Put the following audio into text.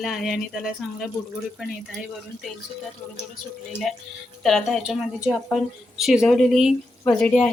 आहे आणि त्याला चांगलं बुडबुडे पण येत आहे. वरून तेलसुद्धा थोडं थोडं सुटलेलं आहे. तर आता ह्याच्यामध्ये जी आपण शिजवलेली वजडी आहे.